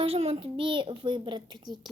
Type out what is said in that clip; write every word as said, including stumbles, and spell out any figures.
Можемо тобі вибрати який.